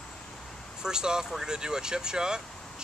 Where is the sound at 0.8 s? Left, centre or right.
Centre.